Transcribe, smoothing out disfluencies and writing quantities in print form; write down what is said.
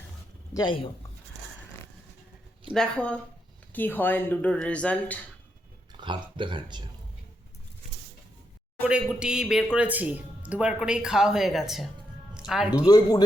যাই হোক, দেখো কি হয় লুডোর রেজাল্ট। হাত দেখাচ্ছে। করে গুটি বের করেছি, দুবার করেই খাওয়া হয়ে গেছে। আর দুটোই।